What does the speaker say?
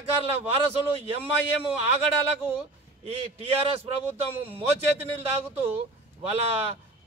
వారసులు ఎంఐఎం ఆగడాలకు ఈ టీఆర్ఎస్ ప్రభుత్వం మోచేతి నీళ్ళు తాగుతూ వాళ్ళ.